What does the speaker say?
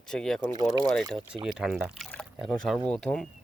হচ্ছে গিয়ে এখন গরম আর এটা হচ্ছে গিয়ে ঠান্ডা। এখন সর্বপ্রথম।